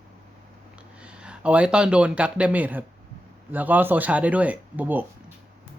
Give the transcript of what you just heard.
เอาไว้ตอนโดนกัก damage ครับ แล้วก็ soul charge ได้ด้วยโบโบ